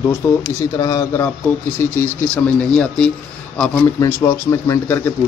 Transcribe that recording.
दोस्तों, इसी तरह अगर आपको किसी चीज़ की समझ नहीं आती, आप हमें कमेंट्स बॉक्स में कमेंट करके पूछ।